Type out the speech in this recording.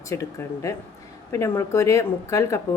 അരച്ചെടുക്കുന്നുണ്ട്. അപ്പോൾ നമ്മൾക്കൊരു 3/4 കപ്പ്.